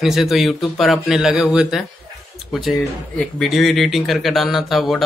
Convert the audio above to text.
से तो यूट्यूब पर अपने लगे हुए थे, कुछ एक वीडियो एडिटिंग करके डालना था, वो।